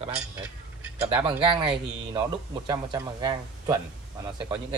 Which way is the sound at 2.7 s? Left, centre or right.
Centre.